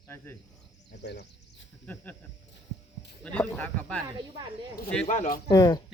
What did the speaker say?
ไปสิ ไม่ไปแล้ว วันนี้ลูกสาวกลับบ้านเนี่ย อยู่บ้านเด้ อยู่บ้านเหรอ เออ